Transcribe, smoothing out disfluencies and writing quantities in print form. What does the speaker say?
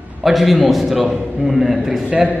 Oggi vi mostro un triset.